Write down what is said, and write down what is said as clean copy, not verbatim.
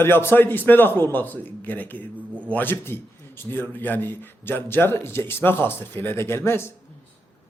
Yapsaydı isme dahil olması gerek, vacipti. Şimdi yani cer isme hastır, fiile de gelmez.